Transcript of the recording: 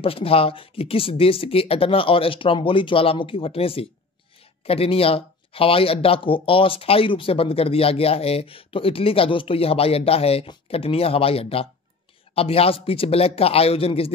प्रश्न था कि किस देश के एटना और स्ट्रोम्बोली ज्वालामुखी फटने से कैटेनिया हवाई अड्डा को अस्थायी रूप से बंद कर दिया गया है? तो इटली का दोस्तों यह हवाई अड्डा है, कैटेनिया हवाई अड्डा। अभ्यास पिच ब्लैक का आयोजन किस